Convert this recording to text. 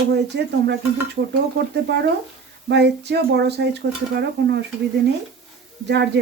হয়েছে, তোমরা কিন্তু ছোটও করতে পারো বা এর চেয়েও বড় সাইজ করতে পারো, কোনো অসুবিধে নেই, যার।